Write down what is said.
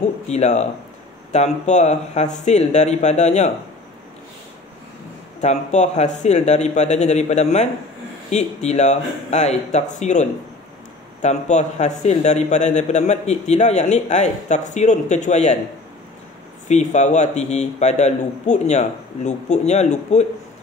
Iktila, tanpa hasil daripadanya, tanpa hasil daripadanya, daripada man, iktila ay taksirun, tanpa hasil daripada man, iktila yakni ay taksirun, kecuaian, fi fawatihi, pada luputnya, luputnya luput.